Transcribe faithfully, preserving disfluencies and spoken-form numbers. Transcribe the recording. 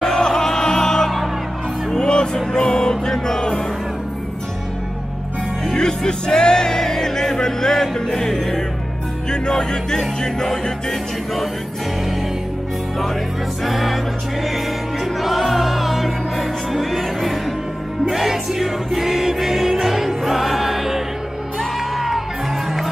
Your heart wasn't broken up. You used to say, live and let live. You know you did, you know you did, you know you did. But if you stand a change, you know it makes living, makes you give in and cry.